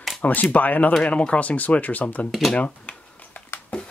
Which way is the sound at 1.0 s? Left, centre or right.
Left.